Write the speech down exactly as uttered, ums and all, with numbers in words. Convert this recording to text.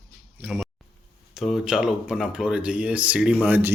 તો ચાલો, ઉપરના ફ્લોરે જઈએ, સીડીમાં.